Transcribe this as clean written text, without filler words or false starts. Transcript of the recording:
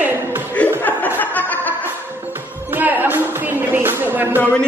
No, I'm not feeling the beat. It's not working. No, we need.